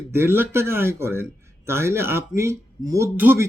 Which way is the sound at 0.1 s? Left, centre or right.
Centre.